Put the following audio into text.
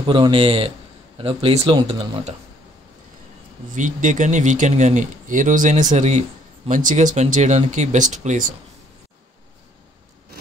అనే ప్లేస్లో ఉంటుందన్నమాట. వీక్ డే కానీ వీకెండ్ కానీ ఏ రోజైనా సరే మంచిగా స్పెండ్ చేయడానికి బెస్ట్ ప్లేస్.